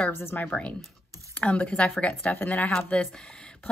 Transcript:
Serves as my brain because I forget stuff. And then I have this.